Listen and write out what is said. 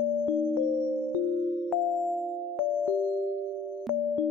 (no speech)